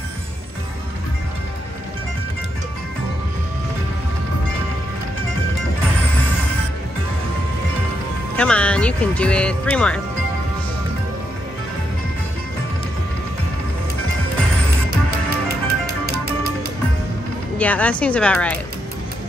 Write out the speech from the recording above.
Come on, you can do it. 3 more. Yeah, that seems about right.